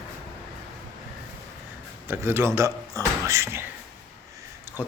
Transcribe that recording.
Tak wygląda, o właśnie.